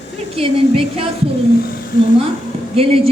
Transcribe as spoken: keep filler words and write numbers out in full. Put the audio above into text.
Türkiye'nin beka sorununa gelecek.